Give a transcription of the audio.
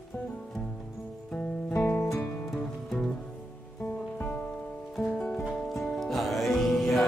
(no speech)